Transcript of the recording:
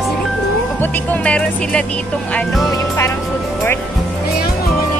Mabuti kung meron sila ditong ano, yung parang food court. Kaya nga, wala.